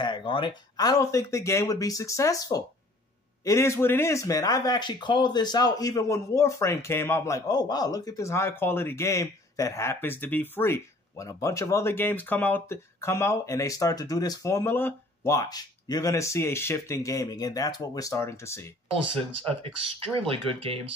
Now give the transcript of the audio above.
Tag on it, I don't think the game would be successful. It is what it is, man. I've actually called this out even when Warframe came out. I'm like, oh, wow, look at this high quality game that happens to be free. When a bunch of other games come out and they start to do this formula, watch. You're going to see a shift in gaming, and that's what we're starting to see. Thousands of extremely good games.